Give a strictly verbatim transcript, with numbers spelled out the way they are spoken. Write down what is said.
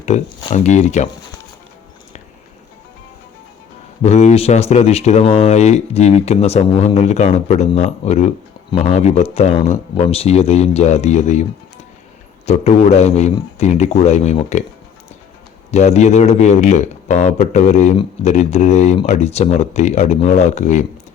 അംഗീകരിക്കാം. ബഹുദൈവവിശ്വാസത്തിലധിഷ്ഠിതമായി ജീവിക്കുന്ന സമൂഹങ്ങളിൽ കാണപ്പെടുന്ന ഒരു മഹാവിപത്താണ് വംശീയതയും ജാതീയതയും തൊട്ടുകൂടായ്മയും തീണ്ടിക്കൂടായ്മയുമൊക്കെ. ജാതീയതയുടെ പേരിൽ പാവപ്പെട്ടവരെയും ദരിദ്രരെയും അടിച്ചമർത്തി അടിമകളാക്കുകയും.